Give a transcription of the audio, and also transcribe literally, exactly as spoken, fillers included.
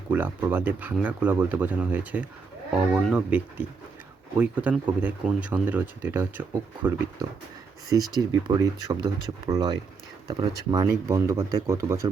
কুলা। প্রবাদে ভাঙ্গা কুলা বলতে বোঝানো হয়েছে অগণ্য ব্যক্তি। ঐকতান কবিতায় কোন ছন্দে রচিত? এটা হচ্ছে অক্ষরবৃত্ত। সৃষ্টির বিপরীত শব্দ হচ্ছে প্রলয়। তারপর হচ্ছে মানিক বন্দ্যোপাধ্যায় কত বছর?